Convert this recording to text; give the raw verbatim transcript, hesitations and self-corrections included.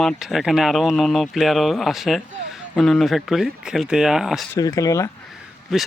মাঠ, এখানে আরও অন্য অন্য প্লেয়ারও আসে, অন্য অন্য ফ্যাক্টরি খেলতে আসছে বিকালবেলা।